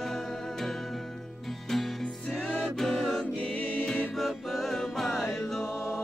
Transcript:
Sübüngi bepemai lo.